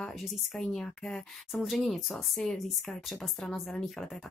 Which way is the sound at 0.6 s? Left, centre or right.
Centre.